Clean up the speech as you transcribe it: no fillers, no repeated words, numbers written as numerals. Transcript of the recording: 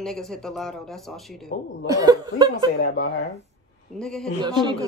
Niggas hit the lotto. That's all she do. Oh Lord, please don't say that about her. Nigga hit the lotto.